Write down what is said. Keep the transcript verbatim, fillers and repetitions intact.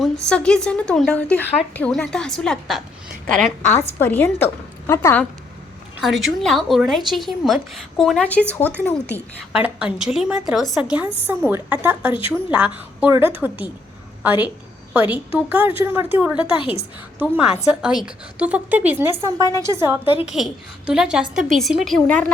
सगळेजण तोंडावरती हात ठेवून आता हसू लागतात, कारण आजपर्यंत आता अर्जुनला ओरडायची हिंमत कोणाचीच होत नव्हती. पण अंजली मात्र सगळ्यांसमोर आता अर्जुनला ओरडत होती. अरे परी, तू का अर्जुनवरती ओरडत आहेस? तू माझं ऐक, तू फक्त बिझनेस सांभाळण्याची जबाबदारी घे, तुला जास्त बिझी मी ठेवणार नाही.